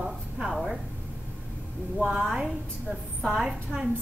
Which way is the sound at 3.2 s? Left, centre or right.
Centre.